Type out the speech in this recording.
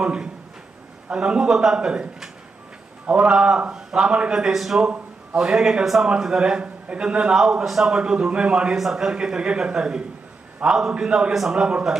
ಅದು ನಮಗೂ ಗೊತ್ತಾಗ್ತದೆ ಅವರ ಪ್ರಾಮಾಣಿಕತೆ ಎಷ್ಟು, ಅವ್ರು ಹೇಗೆ ಕೆಲಸ ಮಾಡ್ತಿದ್ದಾರೆ. ಯಾಕಂದ್ರೆ ನಾವು ಕಷ್ಟಪಟ್ಟು ದುಡಿಮೆ ಮಾಡಿ ಸರ್ಕಾರಕ್ಕೆ ತೆರಿಗೆ ಕಟ್ತಾ ಇದ್ದೀವಿ, ಆ ದುಡ್ಡಿಂದ ಅವ್ರಿಗೆ ಸಂಬಳ ಕೊಡ್ತಾ.